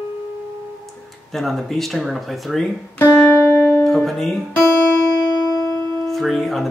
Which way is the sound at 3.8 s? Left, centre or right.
Centre.